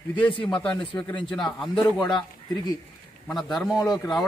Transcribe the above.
విదేశీ మతాన్ని స్వీకరించిన అందరూ కూడా తిరిగి మన ధర్మంలోకి రావడం.